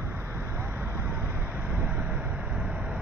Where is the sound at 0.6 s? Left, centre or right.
Right.